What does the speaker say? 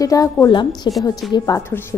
যেটা করলাম সেটা হচ্ছে গিয়ে পাথর।